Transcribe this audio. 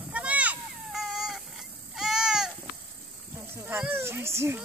Come on. I'm so happy to chase you.